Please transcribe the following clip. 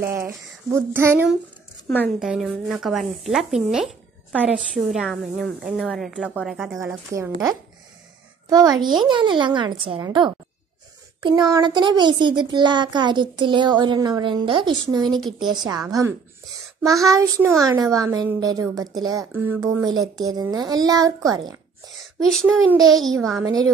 ബുദ്ധനും മന്ദനും എന്നൊക്കെ പറഞ്ഞിട്ടുള്ള, പിന്നെ പരശുരാമനും എന്ന് പറഞ്ഞിട്ടുള്ള കുറേ കഥകളൊക്കെയുണ്ട്. അപ്പോൾ വഴിയെ ഞാനെല്ലാം കാണിച്ചു തരാം കേട്ടോ. പിന്നെ ഓണത്തിനെ ബേസ് ചെയ്തിട്ടുള്ള കാര്യത്തിൽ ഒരെണ്ണം അവിടെ ഉണ്ട്, വിഷ്ണുവിന് കിട്ടിയ ശാപം. മഹാവിഷ്ണുവാണ് വാമനന്റെ രൂപത്തിൽ ഭൂമിയിലെത്തിയതെന്ന് എല്ലാവർക്കും അറിയാം. വിഷ്ണുവിന്റെ ഈ വാമന